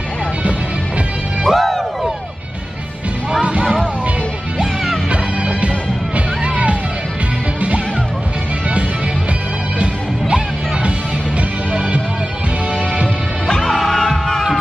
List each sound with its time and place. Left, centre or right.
1.4 s music: centre
6.1 s music: right
9.8 s music: right
13.5 s music: centre